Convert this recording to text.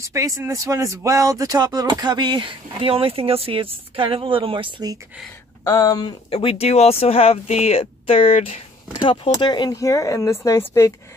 Space in this one as well, the top little cubby. The only thing you'll see is kind of a little more sleek. We do also have the third cup holder in here and this nice big